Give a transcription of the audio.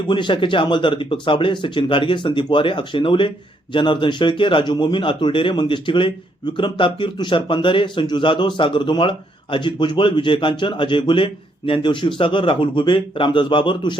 गुन्हे शाखेचे अंमलदार दीपक साबळे, सचिन घाडगे, संदीप वारे, अक्षय नवले, जनार्दन शेळके, राजू मोमीन, अतुल डेरे, मंगेश ठिगळे, विक्रम तापकीर, तुषार पंधारे, संजू जाधव, सागर धुमाळ, अजित भुजबळ, विजय कांचन, अजय घुले, ज्ञानदेव क्षीरसागर, राहुल घुबे, रामदास बाबर, तुषार.